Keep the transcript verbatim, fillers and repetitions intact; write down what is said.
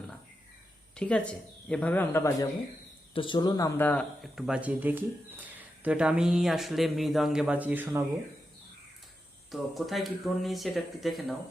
না, ঠিক আছে? এভাবে আমরা বাজাবো। তো চলুন আমরা একটু বাজিয়ে দেখি। তো এটা আমি আসলে মৃদঙ্গে বাজিয়ে শোনাবো। তো কোথায় কি টোন নিয়েছি এটা একটু দেখে নাও।